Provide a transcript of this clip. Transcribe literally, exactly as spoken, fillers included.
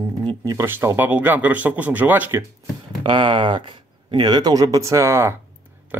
Не, не прочитал. Bubble gum, короче, со вкусом жвачки. Так. Нет, это уже бэ цэ а.